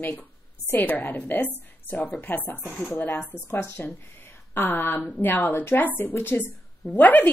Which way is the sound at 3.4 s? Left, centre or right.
Left.